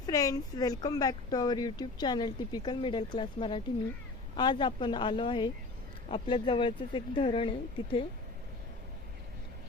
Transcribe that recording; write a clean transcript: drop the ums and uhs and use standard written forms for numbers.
Friends, welcome back to our YouTube channel Typical Middle Class Marathi. मी आज आपण आलो आहे आपल्या जवळचंच एक धरण आहे तिथे.